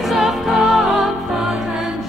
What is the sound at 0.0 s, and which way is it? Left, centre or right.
Music, centre.